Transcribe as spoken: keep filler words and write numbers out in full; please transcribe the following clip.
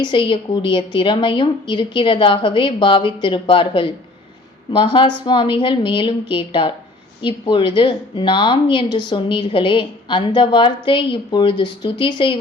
செய்யக்கூடிய திறமையும் இருக்கிறதாகவே பாவித்திருப்பார்கள். மகாசுவாமிகள் மேலும் கேட்டார், இப்பொழுது நாம் என்று சொன்னீர்களே, அந்த வார்த்தை இப்பொழுது ஸ்துதி.